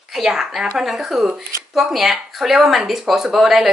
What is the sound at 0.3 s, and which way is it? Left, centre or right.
Speech, centre.